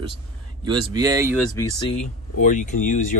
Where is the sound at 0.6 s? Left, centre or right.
Centre.